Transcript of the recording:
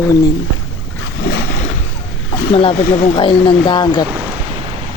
Kunin. At malapit na pong kainin ng dagat.